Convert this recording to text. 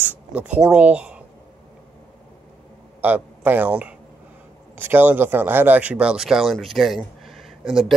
The portal I found, the Skylanders I found, I had to actually buy the Skylanders game, and the